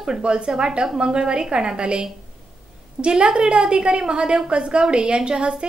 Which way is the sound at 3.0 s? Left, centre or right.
Right.